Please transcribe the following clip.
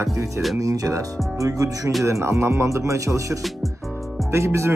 Aktivitelerini inceler. Duygu düşüncelerini anlamlandırmaya çalışır. Peki bizim